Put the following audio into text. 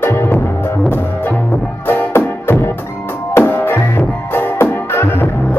(no speech)